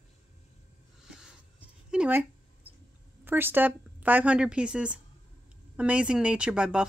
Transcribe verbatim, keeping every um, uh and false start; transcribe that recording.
Anyway, first step, five hundred pieces, Amazing Nature by Buffalo.